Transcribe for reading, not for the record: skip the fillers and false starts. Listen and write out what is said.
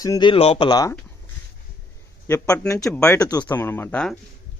లోపల ఎప్పటి నుంచి బయట చూస్తామన్నమాట.